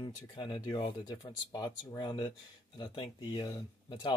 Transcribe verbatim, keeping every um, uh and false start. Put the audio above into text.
To kind of do all the different spots around it, but I think the uh, metallic